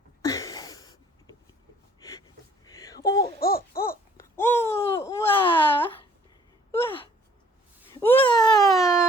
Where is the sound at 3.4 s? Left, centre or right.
Left.